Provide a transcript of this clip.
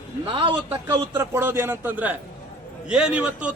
ನಾವು ತಕ್ಕ ಉತ್ತರ ಕೊಡೋದೇನಂತಂದ್ರೆ, ಏನಿವತ್ತು.